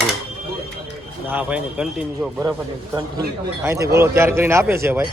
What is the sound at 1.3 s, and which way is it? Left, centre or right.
Speech, centre.